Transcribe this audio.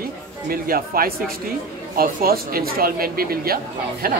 मिल गया 560 और first instalment भी मिल गया, है ना।